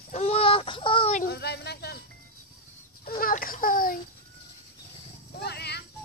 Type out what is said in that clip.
មើលឃើញ មើលឃើញ។